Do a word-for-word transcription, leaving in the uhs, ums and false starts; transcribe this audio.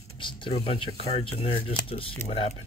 Just threw a bunch of cards in there just to see what happened.